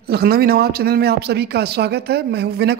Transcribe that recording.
लखनवी नवाब channel में आप सभी का स्वागत है। मैं हूं विनय।